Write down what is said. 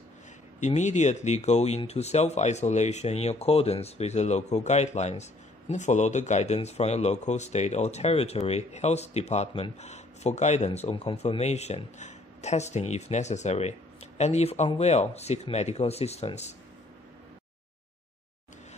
Immediately go into self-isolation in accordance with the local guidelines and follow the guidance from your local state or territory health department for guidance on confirmation, testing if necessary, and if unwell, seek medical assistance.